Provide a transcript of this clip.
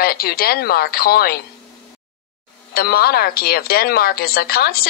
To Denmark coin. The monarchy of Denmark is a